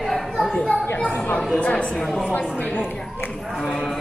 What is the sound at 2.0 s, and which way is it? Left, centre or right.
Speech, centre.